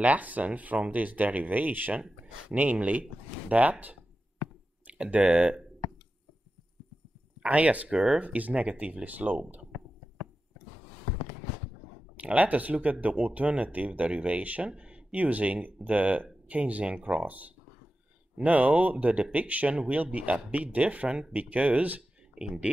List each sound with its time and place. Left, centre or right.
0.0 s speech: right
4.9 s speech: right
7.4 s speech: right
12.2 s speech: right
14.7 s a sound: right
15.2 s speech: right
22.4 s speech: centre